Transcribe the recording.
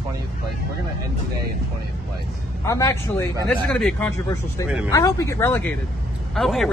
20th place. We're going to end today in 20th place. I'm actually, and this is going to be a controversial statement. I hope we get relegated. I hope we get